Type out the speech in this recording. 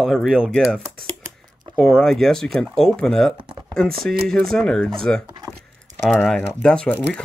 A real gift. Or I guess you can open it and see his innards. All right, now that's what we call.